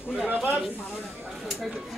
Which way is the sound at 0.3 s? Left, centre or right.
Right.